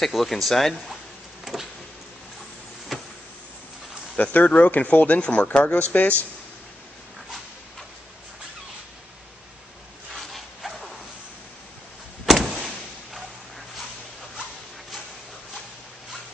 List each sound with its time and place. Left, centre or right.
0.0 s speech: centre
1.4 s vehicle: centre
2.9 s power windows: centre
4.2 s speech: left
5.2 s speech: left
10.3 s dog: centre
12.3 s vehicle: centre